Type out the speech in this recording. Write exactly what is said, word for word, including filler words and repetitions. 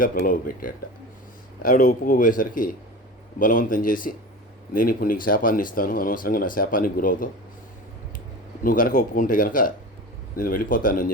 ప్రలోభ పెట్టాట. ఆవిడ ఒప్పుకోబోయేసరికి బలవంతం చేసి, నేను ఇప్పుడు నీకు శాపాన్ని ఇస్తాను, అనవసరంగా నా శాపానికి గురవుతావు, నువ్వు కనుక ఒప్పుకుంటే కనుక నేను వెళ్ళిపోతానని.